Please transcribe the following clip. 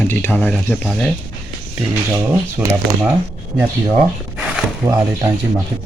တီးထားလိုက်တာဖြစ်ပါတယ်။ပြီးတော့ဆိုလာပေါ်မှာညှပ်ပြီးတော့ဗို့အားလေးတိုင်းကြည့်မှာဖြစ်။